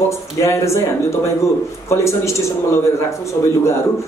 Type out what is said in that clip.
बक्स ल्याएर चाहिँ हामीले तपाईँको कलेक्सन स्टेसनमा लगेर राख्छौँ सबै लुगाहरू।